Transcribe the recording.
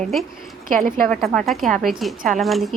అండి. క్యాలీఫ్లవర్ టమాటా, క్యాబేజీ చాలామందికి.